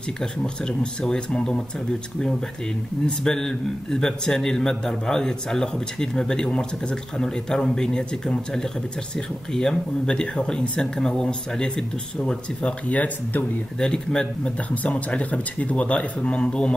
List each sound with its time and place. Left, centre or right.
0.2 s a man's voice: centre
3.1 s a man's voice: centre
12.9 s speech: left
13.7 s a man's voice: centre
14.7 s speech: left